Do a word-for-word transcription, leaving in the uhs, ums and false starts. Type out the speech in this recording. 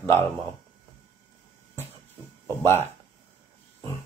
ដល់មកពិបាក។